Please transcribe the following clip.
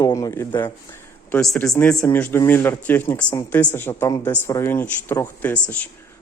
Іде. Тобто різниця між Miller Technics 1000, там десь в районі 4000.